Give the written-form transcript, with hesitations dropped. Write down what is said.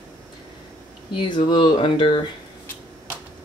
Use a little under.